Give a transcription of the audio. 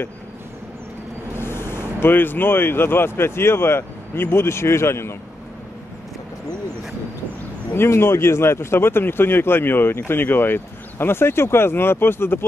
Проездной за 25 евро, не будучи рижанином. Немногие знают, потому что об этом никто не рекламирует, никто не говорит. А на сайте указано, надо просто.